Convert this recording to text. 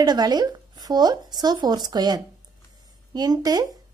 Value 4, so 4 square into.